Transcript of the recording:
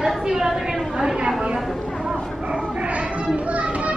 Let's see what other animals we have here.